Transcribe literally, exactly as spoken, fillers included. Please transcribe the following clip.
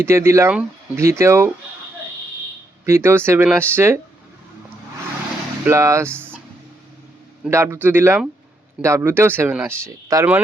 ভিতে দিলাম, ভিতেও ভিতেও সেভেন আসছে, প্লাস ডাব্লুতে দিলাম, ডাব্লুতেও সেভেন আসছে। তার মানে।